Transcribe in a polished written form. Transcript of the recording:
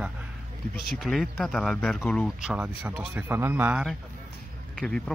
Di bicicletta dall'albergo Lucciola di Santo Stefano al Mare, che vi